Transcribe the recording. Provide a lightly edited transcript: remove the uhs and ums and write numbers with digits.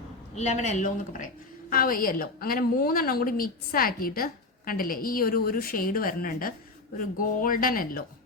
Lemon yellow എന്നൊക്കെ പറയും, ആ യെല്ലോ. അങ്ങനെ മൂന്നെണ്ണം കൂടി മിക്സ് ആക്കിയിട്ട് കണ്ടില്ലേ, ഈ ഒരു ഷെയ്ഡ് വരുന്നുണ്ട്, ഒരു ഗോൾഡൻ യെല്ലോ.